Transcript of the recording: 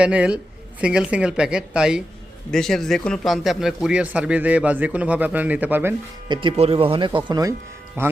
Panel single single packet, তাই দেশের যে কোনো প্রান্তে আপনার কুরিয়ার সার্ভিসে বা যে কোনোভাবে আপনারা নিতে পারবেন। এটি পরিবহনে কখনোই।